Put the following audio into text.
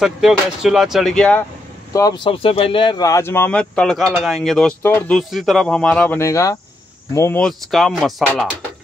सकते हो गैस चूल्हा चढ़ गया। तो अब सबसे पहले राजमा में तड़का लगाएंगे दोस्तों, और दूसरी तरफ हमारा बनेगा मोमोज का मसाला।